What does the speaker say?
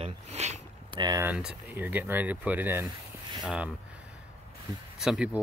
And you're getting ready to put it in. Some people